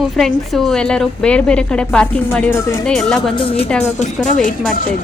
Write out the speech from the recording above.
Friends ಎಲ್ಲರೂ ಬೇರೆ ಬೇರೆ ಕಡೆ ಪಾರ್ಕಿಂಗ್ ಮಾಡಿರೋದ್ರಿಂದ ಎಲ್ಲ ಬಂದು ಮೀಟ್ ಆಗೋಕ್ಕೋಸ್ಕರ ವೆಯ್ಟ್ ಮಾಡ್ತಾ ಇದ್ವಿ.